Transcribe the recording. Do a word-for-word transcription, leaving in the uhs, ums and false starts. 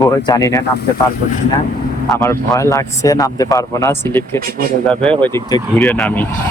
জানি না নামতে পারবো কিনা, আমার ভয় লাগছে নামতে পারবো না, স্লিপ কেটে পড়ে যাবে। ওই দিক দিয়ে ঘুরে নামি।